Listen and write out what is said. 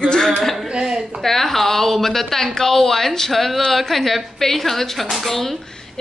大家好，我们的蛋糕完成了，看起来非常的成功。